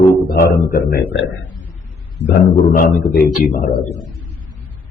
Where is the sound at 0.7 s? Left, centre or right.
Left.